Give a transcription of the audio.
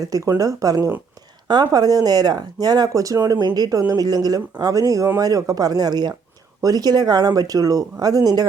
കൊണ്ട് പറഞ്ഞു. ആ പറഞ്ഞത് നേരാ. ഞാൻ ആ കൊച്ചിനോട് മിണ്ടിയിട്ടൊന്നും ഇല്ലെങ്കിലും അവനും യുവമാരും ഒക്കെ പറഞ്ഞറിയാം. ഒരിക്കലേ കാണാൻ പറ്റുള്ളൂ. അത് നിന്റെ.